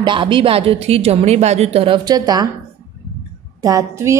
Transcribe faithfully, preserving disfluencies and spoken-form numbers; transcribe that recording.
ડાબી બાજુથી જમણી બાજુ તરફ જતા ધાત્વીય.